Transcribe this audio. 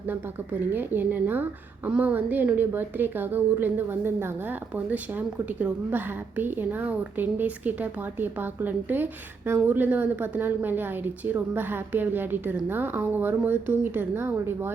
தான் பார்க்க போகிறீங்க. என்னென்னா, அம்மா வந்து என்னுடைய பர்த்டேக்காக ஊர்லேருந்து வந்திருந்தாங்க. அப்போ வந்து ஷாம் குட்டிக்கு ரொம்ப ஹாப்பி. ஏன்னா ஒரு 10 டேஸ் கிட்ட பாட்டியை பார்க்கலன்ட்டு நாங்கள் ஊர்லேருந்து வந்து 10 நாளுக்கு மேலே ஆயிடுச்சு. ரொம்ப ஹாப்பியாக விளையாடிட்டு இருந்தான். அவங்க வரும்போது தூங்கிட்டு இருந்தான். அவங்களுடைய வாய்ஸ்.